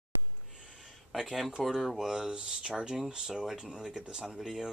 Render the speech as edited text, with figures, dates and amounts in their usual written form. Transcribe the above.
My camcorder was charging, so I didn't really get this on video.